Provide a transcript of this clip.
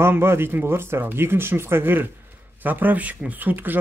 Ба дейтін боларсыздар. Ал екінші жұмысқа кір, заправщикпін, сутка.